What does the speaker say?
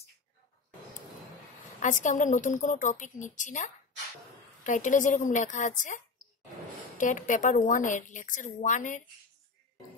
আজকে আমরা নতুন কোনো টপিক নিচ্ছি না। টাইটেলে যেরকম লেখা আছে, টেট পেপার ওয়ানের লেকচার ওয়ানের।